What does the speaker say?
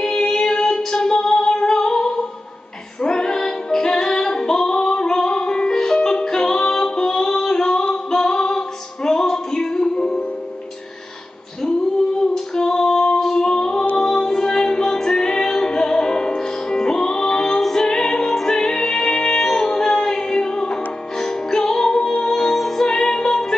You tomorrow. A friend can borrow a couple of bucks from you to go waltzing Matilda, waltzing Matilda, you go waltzing Matilda.